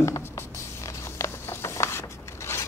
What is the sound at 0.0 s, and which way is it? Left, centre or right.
Writing, left.